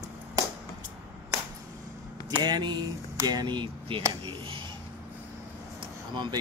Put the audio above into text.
Danny, Danny, Danny. I'm on vacation.